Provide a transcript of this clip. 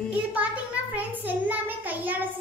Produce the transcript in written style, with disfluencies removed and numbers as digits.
இது பார்த்தீங்கன்னா ஃப்ரெண்ட்ஸ் எல்லாமே கையால்.